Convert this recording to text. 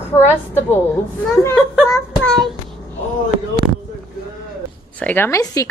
Crustables. Oh, yo, those are good. So I got my secret.